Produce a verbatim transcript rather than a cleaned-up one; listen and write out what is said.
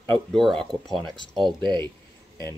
Outdoor aquaponics all day. And